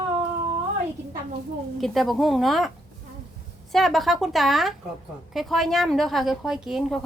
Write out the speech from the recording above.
ยกินตำบักหุ่ง กินแต่บักหุ่งเนาะแซ่บบ่คะคุณตา ครับครับ ค่อยๆย่ำเด้อค่ะ ค่อยๆกิน